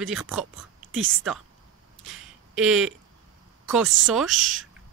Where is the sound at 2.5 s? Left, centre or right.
Centre.